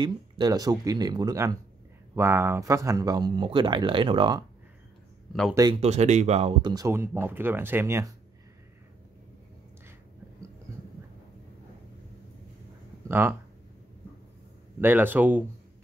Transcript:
Đây là xu kỷ niệm của nước Anh và phát hành vào một cái đại lễ nào đó. Đầu tiên tôi sẽ đi vào từng xu một cho các bạn xem nha. Đó. Đây là xu.